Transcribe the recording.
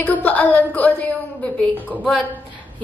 Hindi ko pa alam kung ano yung bibake ko, but